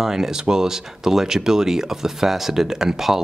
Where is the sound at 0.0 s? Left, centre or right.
Centre.